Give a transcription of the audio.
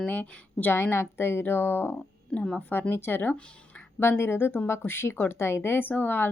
Join ಆಗ್ತಾ ಇರೋ ನಮ್ಮ ಫರ್ನಿಚರು ಬಂದಿರೋದು ತುಂಬ ಖುಷಿ ಕೊಡ್ತಾ ಇದೆ. ಸೊ.